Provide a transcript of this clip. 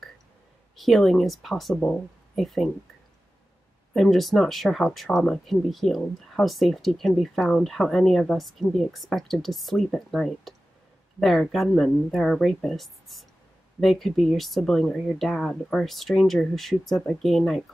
Healing is possible, I think. I'm just not sure how trauma can be healed, how safety can be found, how any of us can be expected to sleep at night. There are gunmen, there are rapists. They could be your sibling or your dad, or a stranger who shoots up a gay nightclub.